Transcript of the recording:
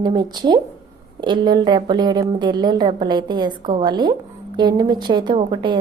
ఎండుమిర్చి, ఎల్లుల్లి రెబ్బలు 7-8 ఎల్లుల్లి రెబ్బలు అయితే వేసుకోవాలి. ఎండుమిర్చి అయితే ఒకటే.